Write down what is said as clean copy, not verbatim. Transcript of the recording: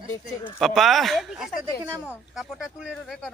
পাপা। দেখে নামো, কাপড়টা তুলে।